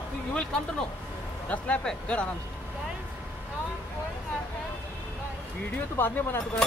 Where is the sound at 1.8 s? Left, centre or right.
Centre.